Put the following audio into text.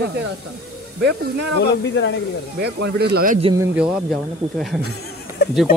रास्ता भैया पूछना है वो लोग भी जराने के लिए। भैया कॉन्फिडेंस लगा जिम विम के हो आप, जाओ ना पूछो यार। जो।